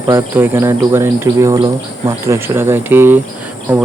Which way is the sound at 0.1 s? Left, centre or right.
Centre.